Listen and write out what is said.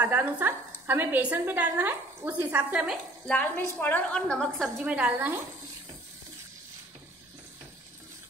अनुसार हमें बेसन भी डालना है, उस हिसाब से हमें लाल मिर्च पाउडर और नमक सब्जी में डालना है।